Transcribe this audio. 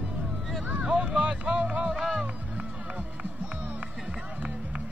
Hold, guys, hold, hold, hold.